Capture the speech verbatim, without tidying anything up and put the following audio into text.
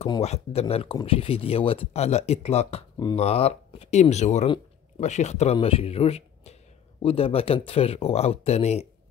واحد درنا لكم شي فيديوهات على إطلاق النار في إمزورن، ماشي خطره ماشي جوج. ودابا كنتفاجئوا عاوتاني.